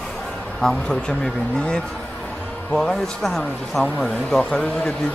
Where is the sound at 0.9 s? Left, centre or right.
Centre.